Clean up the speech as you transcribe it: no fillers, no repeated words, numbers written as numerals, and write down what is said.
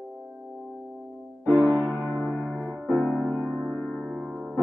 (no speech)